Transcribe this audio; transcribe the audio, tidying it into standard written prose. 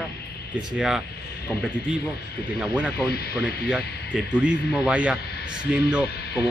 Que sea competitivo, que tenga buena conectividad, que el turismo vaya siendo como